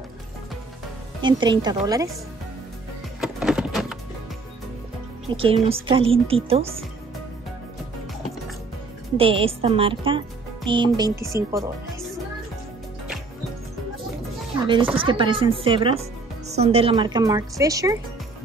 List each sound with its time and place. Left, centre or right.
1.2 s speech: centre
3.2 s music: centre
5.3 s a woman's voice: centre
9.1 s speech: centre
14.5 s chopping: centre
15.0 s speech: centre